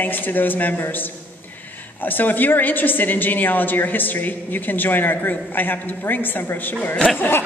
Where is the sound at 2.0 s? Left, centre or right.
Left.